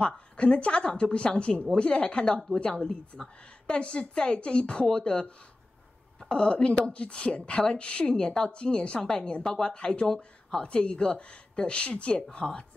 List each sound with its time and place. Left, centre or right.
0.0 s speech: left
10.0 s speech: centre
10.6 s speech: left